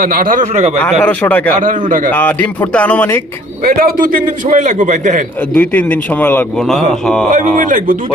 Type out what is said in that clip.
1800 টাকা ভাই। 1800 টাকা। 1800 টাকা। ডিম ফুটতে আনুমানিক? এটাও 2-3 দিন সময় লাগবে ভাই, দেখেন। 2-3 দিন সময় লাগবে না? হ্যাঁ। ওইভাবেই লাগবে।